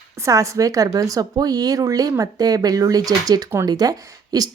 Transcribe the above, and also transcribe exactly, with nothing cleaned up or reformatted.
ಸಾಸಿವೆ, ಕರ್ಬೇವಿನ ಸೊಪ್ಪು, ಈರುಳ್ಳಿ ಮತ್ತು ಬೆಳ್ಳುಳ್ಳಿ ಜಜ್ಜಿಟ್ಕೊಂಡಿದ್ದೆ. ಇಷ್ಟು.